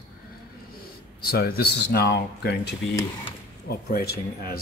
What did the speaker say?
So this is now going to be operating as